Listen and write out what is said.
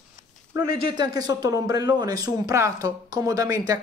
Lo leggete anche sotto l'ombrellone, su un prato, comodamente a